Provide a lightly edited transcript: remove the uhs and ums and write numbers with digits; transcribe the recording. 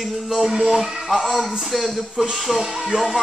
No more. I understand it for sure. Your heart.